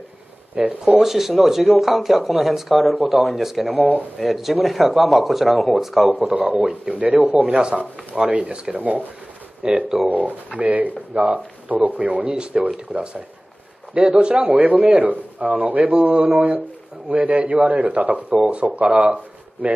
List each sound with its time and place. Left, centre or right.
0.6 s speech: right
0.9 s speech: centre
6.3 s a man's voice: right
6.6 s speech: right
7.0 s a man's voice: right
7.4 s speech: right
8.7 s a man's voice: right
9.6 s speech: right
10.6 s a man's voice: right
12.3 s a man's voice: right
18.3 s a man's voice: right